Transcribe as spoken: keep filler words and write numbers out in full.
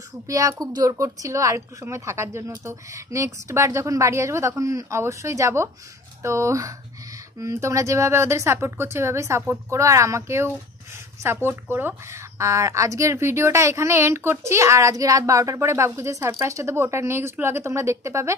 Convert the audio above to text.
সুপ্রিয়া খুব জোর করছিল আর একটু সময় থাকার জন্য, তো নেক্সট বার যখন বাড়ি আসবো তখন অবশ্যই যাব। তো তোমরা যেভাবে ওদের সাপোর্ট করছো এভাবেই সাপোর্ট করো, আর আমাকেও সাপোর্ট করো। আর আজকের ভিডিওটা এখানে এন্ড করছি। আর আজকে রাত বারোটার পরে বাবুকে যে সারপ্রাইজটা দেবো ওটা নেক্সট ব্লগে তোমরা দেখতে পাবে।